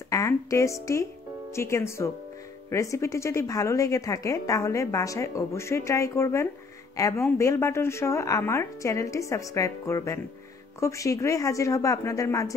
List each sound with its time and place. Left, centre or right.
0.1 s a woman's voice: centre